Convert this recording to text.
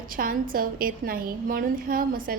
छान चव येत नाही, म्हणून हा मसाला.